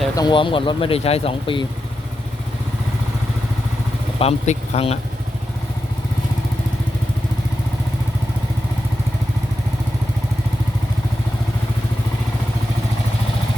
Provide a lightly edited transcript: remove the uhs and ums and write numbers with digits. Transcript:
แต่ต้อง warm ก่อนรถไม่ได้ใช้2 ปี ปั๊มติ๊กพังอะ